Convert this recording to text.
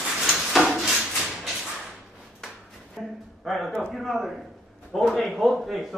All right, let's go. Get him out of there. Hold, hey, hold, hey. So.